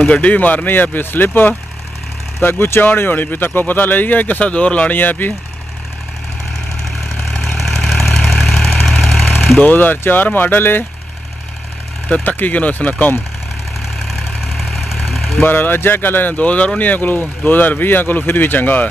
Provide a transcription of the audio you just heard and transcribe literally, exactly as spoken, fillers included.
गड्डी भी मारनी है पी स्लिप ते अग्गू चाहनी होनी पी, तक्को पता लगी गया किसा जोर लानी है पी। दो हज़ार चार मॉडल है ते तक्की किनो इसने कम। बहरहाल अज्जै कल दो हज़ार उन्नी कोलू दो हज़ार बीह कोलू फिर भी चंगा है।